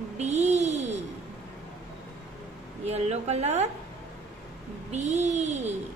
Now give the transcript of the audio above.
B. Yellow color, B.